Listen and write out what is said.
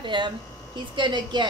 Him. He's going to get